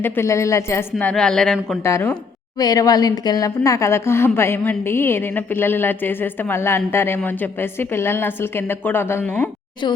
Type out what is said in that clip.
అంటే పిల్లలు ఇలా చేస్తున్నారు అల్లరి అనుకుంటారు. వేరే వాళ్ళ ఇంటికి వెళ్ళినప్పుడు నాకు అదొక భయం అండి, ఏదైనా పిల్లలు ఇలా చేసేస్తే మళ్ళీ అంటారేమో అని చెప్పేసి పిల్లల్ని అసలు కిందకు కూడా వదలను.